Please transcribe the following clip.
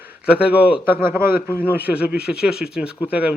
Dlatego tak naprawdę powinno się, żeby się cieszyć tym skuterem.